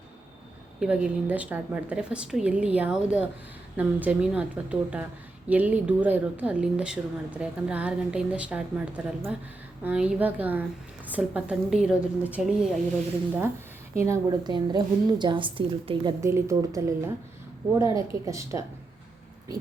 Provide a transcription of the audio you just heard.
ಇವಾಗ ಇಲ್ಲಿಂದ ಸ್ಟಾರ್ಟ್ ಮಾಡ್ತಾರೆ. ಫಸ್ಟು ಎಲ್ಲಿ ಯಾವುದು ನಮ್ಮ ಜಮೀನು ಅಥವಾ ತೋಟ ಎಲ್ಲಿ ದೂರ ಇರುತ್ತೋ ಅಲ್ಲಿಂದ ಶುರು ಮಾಡ್ತಾರೆ. ಯಾಕಂದರೆ 6 ಗಂಟೆಯಿಂದ ಸ್ಟಾರ್ಟ್ ಮಾಡ್ತಾರಲ್ವ. ಇವಾಗ ಸ್ವಲ್ಪ ಥಂಡಿ ಇರೋದ್ರಿಂದ, ಚಳಿ ಇರೋದ್ರಿಂದ ಏನಾಗ್ಬಿಡುತ್ತೆ ಅಂದರೆ ಹುಲ್ಲು ಜಾಸ್ತಿ ಇರುತ್ತೆ ಈ ಗದ್ದೆಯಲ್ಲಿ, ತೋಟದಲ್ಲೆಲ್ಲ ಓಡಾಡೋಕ್ಕೆ ಕಷ್ಟ.